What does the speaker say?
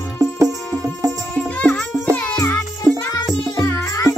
जो हमसे आँख ना मिला।